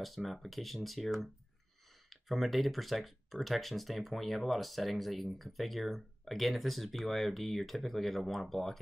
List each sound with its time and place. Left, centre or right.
0.0 s speech: centre